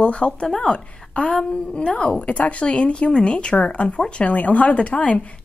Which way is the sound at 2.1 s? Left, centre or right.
Left.